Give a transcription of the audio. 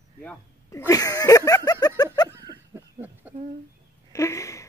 Yeah.